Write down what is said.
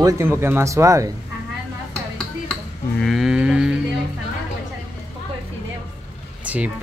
Último que es más suave. Ajá, es más suavecito. Los fideos también, le voy a echar un poco de fideos. Sí.